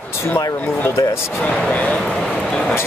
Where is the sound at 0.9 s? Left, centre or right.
Left.